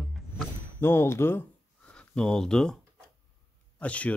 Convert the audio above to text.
Ne oldu? Ne oldu? Açıyorum.